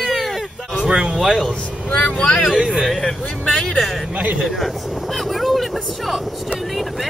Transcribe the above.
We're in Wales. We're in Wales. We made it. We made it. Look, we're all in the shop. Stu, lean a bit.